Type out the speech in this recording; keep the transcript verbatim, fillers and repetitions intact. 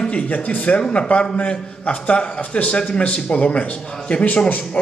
Εκεί, γιατί θέλουν να πάρουν αυτά, αυτές τις έτοιμες υποδομές. Και εμείς όμως